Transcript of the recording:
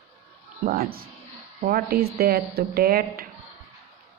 Buns. What is that? તો that.